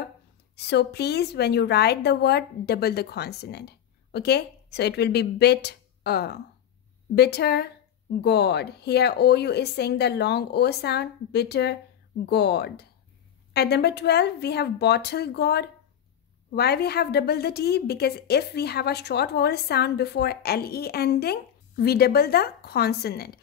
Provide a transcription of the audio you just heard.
So please, when you write the word, double the consonant. Okay, so it will be bit, bitter gourd. Here OU is saying the long O sound, bitter gourd. At number 12, we have bottle gourd. Why we have double the T? Because if we have a short vowel sound before LE ending, we double the consonant.